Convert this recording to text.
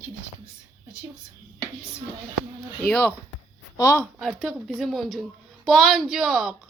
Kedicik kız. Açayım kızım. Bismillahirrahmanirrahim. Yok. Oh, artık bizim boncuk. Boncuk.